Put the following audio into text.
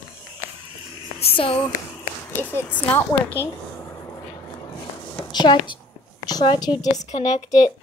So if it's not working, try to disconnect it.